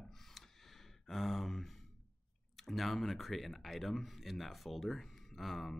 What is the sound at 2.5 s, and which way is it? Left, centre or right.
Speech, centre.